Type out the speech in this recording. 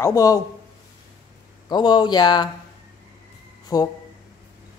Cổ bô và phuộc.